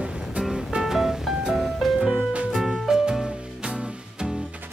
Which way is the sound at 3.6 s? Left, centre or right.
Right.